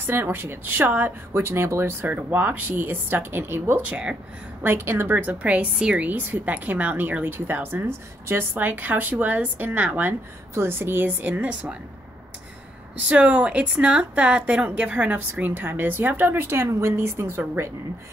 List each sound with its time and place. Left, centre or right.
0.0 s speech: right
2.0 s speech: right
3.9 s speech: centre
4.6 s a woman's voice: right
10.5 s speech: right
12.9 s a woman's voice: centre; by 17.6 s right